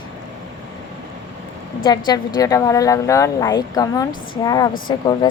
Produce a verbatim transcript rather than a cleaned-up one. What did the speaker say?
যার যার ভিডিওটা ভালো লাগলো like, comment, share অবশ্যই করবে।